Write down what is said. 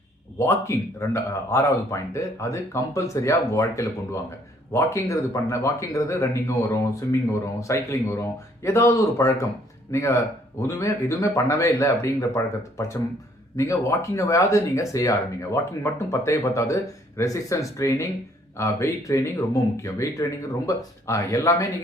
Walking ஆறாவது point. அது கம்பல்சரியாக உங்கள் வாழ்க்கையில் கொண்டு வாங்க. வாக்கிங்கிறது ரன்னிங்கும் வரும், ஸ்விம்மிங் வரும், சைக்கிளிங் வரும். ஏதாவது ஒரு பழக்கம் நீங்கள் எதுவுமே பண்ணவே இல்லை அப்படிங்கிற பழக்க பட்சம் நீங்கள் வாக்கிங்காவது நீங்கள் செய்ய ஆரம்பிங்க. வாக்கிங் மட்டும் பத்தவே பத்தாது. Resistance training, weight training ரொம்ப முக்கியம். வெயிட் ட்ரைனிங் ரொம்ப எல்லாமே நீங்கள்.